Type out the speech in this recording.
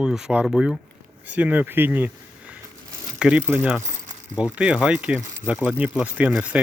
Фарбою. Всі необхідні кріплення, болти, гайки, закладні пластини, все.